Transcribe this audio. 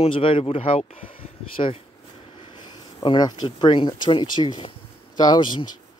One's available to help, so I'm going to have to bring 22,000.